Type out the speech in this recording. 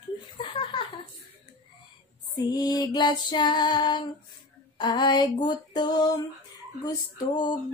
Si Glasyang ay gutom, gusto.